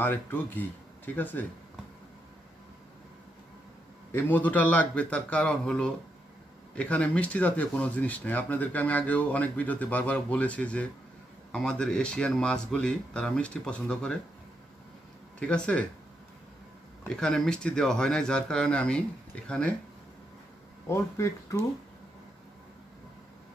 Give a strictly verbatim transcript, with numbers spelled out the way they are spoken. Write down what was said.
আর একটু ঘি, ঠিক আছে। এই মধুটা লাগবে, তার কারণ হলো এখানে মিষ্টি জাতীয় কোনো জিনিস নেই। আপনাদেরকে আমি আগেও অনেক ভিডিওতে বারবার বলেছি যে আমাদের এশিয়ান মাছগুলি তারা মিষ্টি পছন্দ করে, ঠিক আছে। এখানে মিষ্টি দেওয়া হয় নাই, যার কারণে আমি এখানে অল্প একটু।